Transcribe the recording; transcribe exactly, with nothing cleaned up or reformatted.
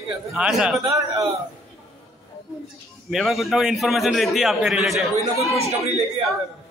हाँ सर, मेरे पास कुछ ना कुछ इन्फॉर्मेशन रहती है आपके रिलेटेड। कोई ना कोई खुशखबरी लेके आता है।